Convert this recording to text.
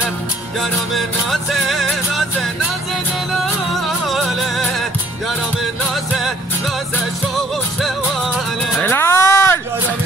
Yaramın naze naze naze delale. Yaramın naze naze şoğu şevale. Helal.